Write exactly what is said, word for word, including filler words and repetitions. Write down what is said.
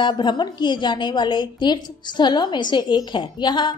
भ्रमण किए जाने वाले तीर्थ स्थलों में से एक है। यहाँ।